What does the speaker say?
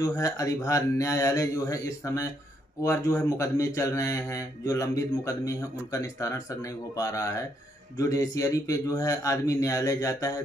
जो है अधिभार न्यायालय जो है इस समय और जो है मुकदमे चल रहे हैं, जो लंबित मुकदमे हैं उनका निस्तारण सर नहीं हो पा रहा है। जुडिशियरी पे जो है आदमी न्यायालय जाता है।